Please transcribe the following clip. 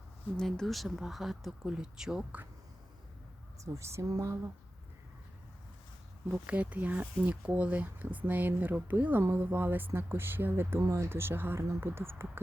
Не дуже багато колючок, зовсім мало. Букет я ніколи з неї не робила, милувалась на кущі, але думаю, дуже гарно буде в букеті.